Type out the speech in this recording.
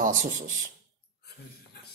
Casusuz.